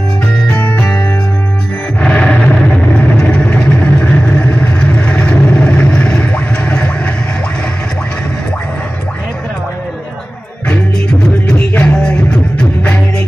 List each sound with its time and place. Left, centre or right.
0.5 s music: left
2.0 s music: centre
3.2 s vehicle: centre
6.3 s a sound: centre
10.7 s music: centre
11.5 s music: left
11.9 s music: centre